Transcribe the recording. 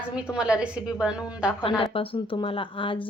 आज मी तुम्हाला रेसिपी बनवून दाखवणार. अंड्यापासून तुम्हाला आज.